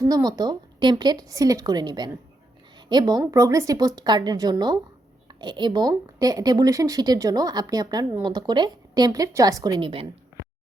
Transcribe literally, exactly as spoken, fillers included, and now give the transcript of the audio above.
মতো template select করে নেবেন এবং প্রোগ্রেস রিপোর্ট কার্ডের জন্য এবং টেবুলেশন শিটের জন্য আপনি আপনার মতো করে টেমপ্লেট চয়েস করে নেবেন।